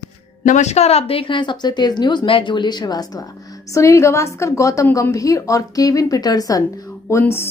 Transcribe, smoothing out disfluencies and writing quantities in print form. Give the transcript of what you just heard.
नमस्कार, आप देख रहे हैं सबसे तेज न्यूज। मैं जूली श्रीवास्तव। सुनील गावस्कर, गौतम गंभीर और केविन पीटरसन उन